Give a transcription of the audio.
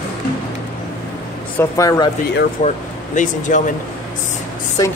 So if I arrived at the airport, ladies and gentlemen, thank